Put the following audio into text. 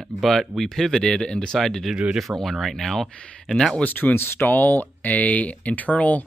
But we pivoted and decided to do a different one right now, and that was to install a internal